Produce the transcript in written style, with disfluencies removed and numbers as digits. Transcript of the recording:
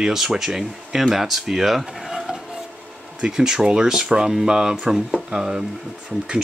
Switching, and that's via the controllers from